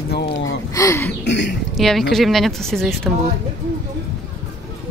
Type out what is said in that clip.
Я ми кажи мнението си за Истанбул.